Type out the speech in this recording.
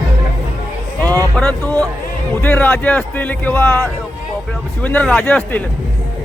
परंतु उदयनराजे असतील किंवा शिवेंद्र राजे असतील.